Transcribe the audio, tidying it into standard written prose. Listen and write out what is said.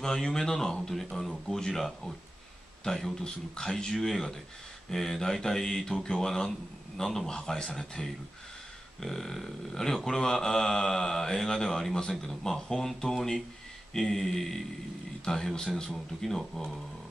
番有名なのは本当にゴジラを代表とする怪獣映画で、大体東京は何度も破壊されている。あるいはこれは映画ではありませんけど、本当に、太平洋戦争の時の。